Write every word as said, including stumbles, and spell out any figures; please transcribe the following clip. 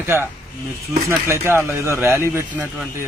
మీరు చూసినట్లయితే వాళ్ళు ఏదో ర్యాలీ పెట్టినటువంటి.